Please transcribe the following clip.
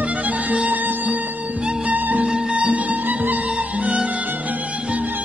(no speech)